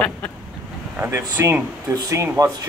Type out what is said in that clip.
And they've seen what's